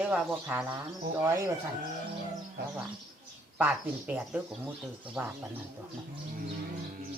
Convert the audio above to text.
ว่าบ่ขาลามันจ้อยว่าซั่น แล้วว่า ปากเป็นแปดเด้อของหมู่เตอก็ว่าปานนั้นตัวเนาะ อืม